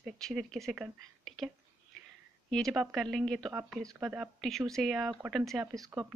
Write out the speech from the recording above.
पे अच्छी तरीके से करना है, ठीक है। ये जब आप कर लेंगे तो आप फिर इसके बाद आप टिश्यू से या कॉटन से आप इसको।